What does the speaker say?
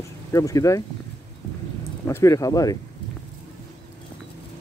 Για όπως κοιτάει, μας πήρε χαμπάρι.